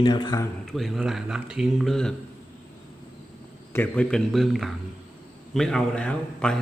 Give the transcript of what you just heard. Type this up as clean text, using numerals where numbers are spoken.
แนวทางของตัวเองแล้วแหละละทิ้งเลิก เก็บไว้เป็นเบื้องหลัง ไม่เอาแล้วไป